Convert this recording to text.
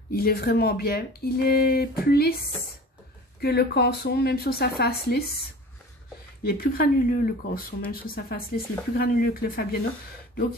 Il est vraiment bien. Il est plus lisse que le Canson, même sur sa face lisse. Il est plus granuleux le Canson, même sur sa face lisse. Il est plus granuleux que le Fabiano. Donc